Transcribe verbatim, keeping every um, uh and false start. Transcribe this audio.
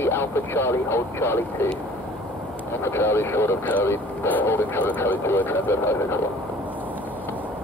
Alpha Charlie, hold Charlie two. Alpha Charlie, short of Charlie, holding short of Charlie two, Transat five six four.